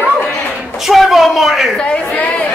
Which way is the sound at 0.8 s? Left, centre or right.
Centre.